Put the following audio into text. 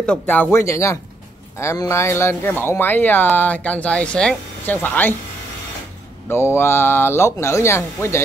Tiếp tục chào quý anh chị nha. Em nay lên cái mẫu máy Kansai xén xén phải, đồ lốt nữ nha quý anh chị.